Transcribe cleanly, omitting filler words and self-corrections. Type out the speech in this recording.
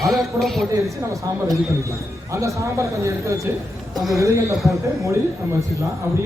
அதை கூட போட்டு எரிச்சு நம்ம சாம்பார் ரெடி பண்ணிக்கலாம். அந்த சாம்பார் கொஞ்சம் எடுத்து வச்சு அந்த விதைகளில் போட்டு மூடி நம்ம வச்சுக்கலாம். அப்படி.